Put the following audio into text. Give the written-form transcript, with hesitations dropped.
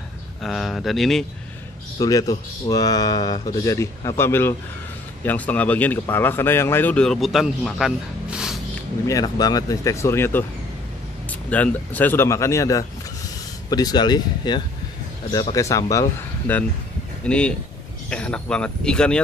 Dan ini tuh lihat tuh, wah udah jadi. Aku ambil yang setengah bagian di kepala karena yang lain udah rebutan makan. Ini enak banget nih teksturnya tuh. Dan saya sudah makan nih, ada pedis sekali ya. Ada pakai sambal dan ini enak banget. Ikannya.